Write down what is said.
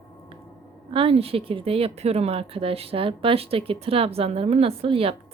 Aynı şekilde yapıyorum arkadaşlar. Baştaki trabzanlarımı nasıl yaptım?